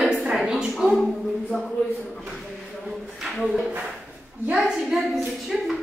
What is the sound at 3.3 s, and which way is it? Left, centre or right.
Speech, centre.